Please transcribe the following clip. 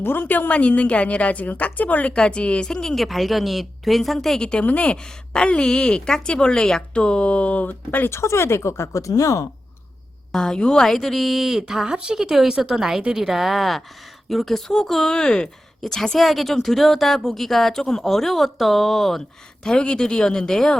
무름병만 있는 게 아니라 지금 깍지벌레까지 생긴 게 발견이 된 상태이기 때문에 빨리 깍지벌레 약도 빨리 쳐줘야 될 것 같거든요. 요 아이들이 다 합식이 되어 있었던 아이들이라 이렇게 속을 자세하게 좀 들여다보기가 조금 어려웠던 다육이들이었는데요.